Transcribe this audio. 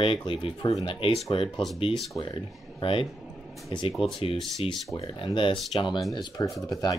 We've proven that a squared plus b squared, right, is equal to c squared. And this, gentlemen, is proof of the Pythagorean.